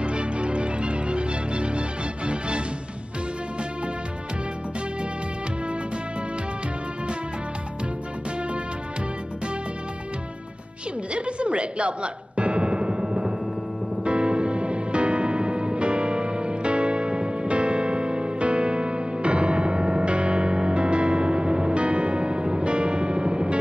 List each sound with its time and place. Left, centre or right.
0.0 s music: right
11.1 s music: right
13.0 s timpani: right
14.0 s music: right